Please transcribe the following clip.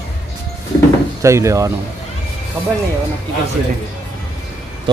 કયું લેવાનું? ખબર નહીં, હવે નક્કી કરશે. તો.